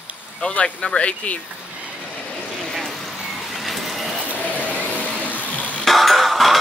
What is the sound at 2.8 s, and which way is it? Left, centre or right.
Vehicle, centre.